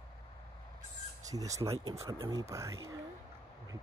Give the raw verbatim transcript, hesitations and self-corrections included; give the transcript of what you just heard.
See this light in front of me by? Right.